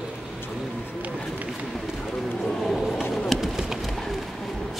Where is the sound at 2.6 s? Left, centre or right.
Centre.